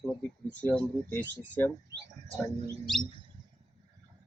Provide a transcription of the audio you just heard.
मध्ये कृषी अमृत SSM आणि.